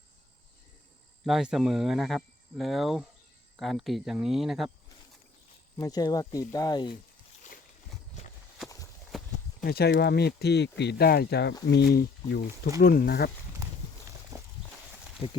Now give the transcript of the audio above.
ได้เสมอนะครับ แล้ว การกรีดอย่างนี้นะครับ ไม่ใช่ว่ากรีดได้ ไม่ใช่ว่ามีดที่กรีดได้จะมีอยู่ทุกรุ่นนะครับ จะก